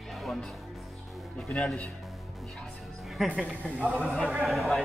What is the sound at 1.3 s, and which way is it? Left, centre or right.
Speech, centre.